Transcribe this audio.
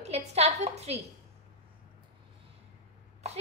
Let's start with 3.